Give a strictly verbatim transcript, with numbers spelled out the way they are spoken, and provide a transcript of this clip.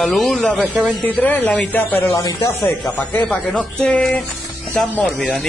La luz, la B G veintitrés, la mitad, pero la mitad seca. ¿Para qué? Para que no esté tan mórbida. Ni